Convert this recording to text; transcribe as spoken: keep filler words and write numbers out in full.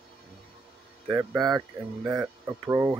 Step back and let a pro.